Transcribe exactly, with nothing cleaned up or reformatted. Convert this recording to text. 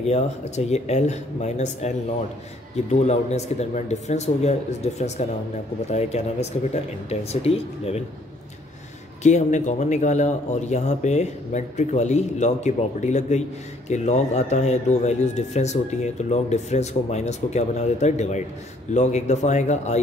गया। अच्छा, ये L minus L not, ये दो लाउडनेस के दरमियान डिफरेंस हो गया। इस डिफरेंस का नाम हमने आपको बताया, क्या नाम है इसका बेटा? Intensity level. के हमने कॉमन निकाला और यहाँ पे मैट्रिक वाली लॉग की प्रॉपर्टी लग गई कि लॉग आता है, दो वैल्यूज़ डिफरेंस होती है, तो लॉग डिफरेंस को माइनस को क्या बना देता है? डिवाइड। लॉग एक दफ़ा आएगा, आई।